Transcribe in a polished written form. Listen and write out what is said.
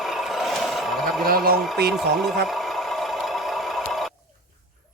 เอาละครับเดี๋ยวเราลองปีนของดูครับ